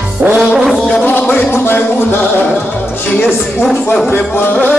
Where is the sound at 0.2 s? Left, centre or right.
Right.